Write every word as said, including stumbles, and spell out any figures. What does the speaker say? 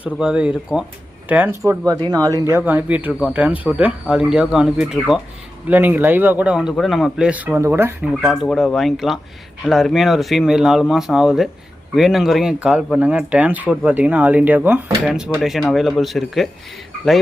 சுறுசுறுப்பாகவே இருக்கும். டிரான்ஸ்போர்ட் பார்த்தீங்கன்னா ஆல் இந்தியாவுக்கு அனுப்பிட்டுருக்கோம். டிரான்ஸ்போர்ட்டு ஆல் இந்தியாவுக்கு அனுப்பிட்டுருக்கோம். இல்லை, நீங்கள் லைவாக கூட வந்து கூட நம்ம பிளேஸ்க்கு வந்து கூட நீங்கள் பார்த்து கூட வாங்கிக்கலாம். நல்ல அருமையான ஒரு ஃபீமேல், நாலு மாதம் ஆகுது. வேணுங்கிறவங்க கால் பண்ணுங்கள். டிரான்ஸ்போர்ட் பார்த்தீங்கன்னா ஆல் இந்தியாவுக்கும் டிரான்ஸ்போர்ட்டேஷன் அவைலபிள்ஸ் இருக்குது. லைவ்.